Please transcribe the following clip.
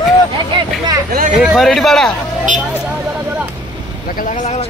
ए खरेडीपाडा.